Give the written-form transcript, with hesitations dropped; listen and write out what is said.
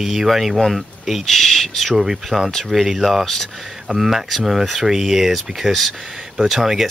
You only want each strawberry plant to really last a maximum of 3 years, because by the time it gets